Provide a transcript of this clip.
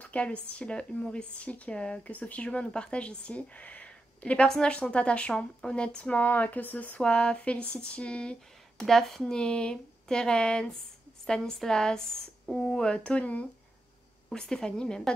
Tout cas, le style humoristique que Sophie Jomain nous partage ici. Les personnages sont attachants, honnêtement, que ce soit Felicity, Daphné, Terence, Stanislas ou Tony, ou Stéphanie même.